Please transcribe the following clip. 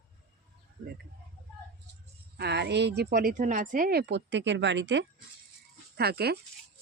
দেখুন, আর এই যে পলিথিন আছে প্রত্যেকের বাড়িতে থাকে।